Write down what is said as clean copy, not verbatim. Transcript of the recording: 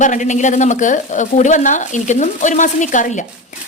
പറഞ്ഞിട്ടുണ്ടെങ്കിൽ അത് നമുക്ക് കൂടി വന്നാൽ എനിക്കൊന്നും ഒരു മാസം നിൽക്കാറില്ല.